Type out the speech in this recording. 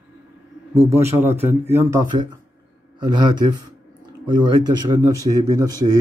مباشرة ينطفئ الهاتف ويعيد تشغيل نفسه بنفسه.